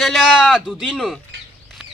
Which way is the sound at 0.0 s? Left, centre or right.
Centre.